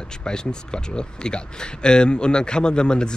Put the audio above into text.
Speichen ist Quatsch, oder? Egal. Und dann kann man, wenn man